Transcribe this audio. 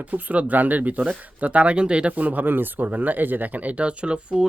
খুবসুরত ব্র্যান্ডের ভিতরে, তো তারা কিন্তু এটা কোনোভাবে মিস করবেন না। এই যে দেখেন, এটা হচ্ছিল ফুল।